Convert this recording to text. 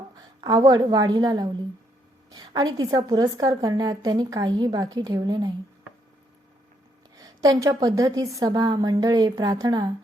आवड वाढीला लावली आणि तिचा पुरस्कार करण्यात त्यांनी काहीही बाकी ठेवले नाही. त्यांच्या पद्धतीत सभा, मंडळे, प्रार्थना.